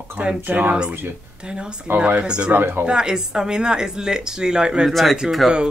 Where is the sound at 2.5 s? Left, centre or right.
Right.